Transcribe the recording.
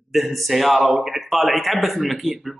دهن السيارة ويقعد يطالع يتعبث بالماكينه.